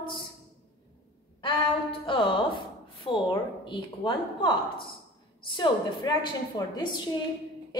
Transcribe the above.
Out of 4 equal parts. So the fraction for this shape